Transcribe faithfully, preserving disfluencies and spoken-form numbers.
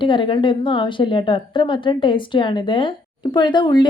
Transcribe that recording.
കറികളുടെ ഒന്നും ആവശ്യമില്ല കേട്ടോ, അത്രമാത്രം ടേസ്റ്റിയാണിത്. ഇപ്പോഴത്തെ ഉള്ളി.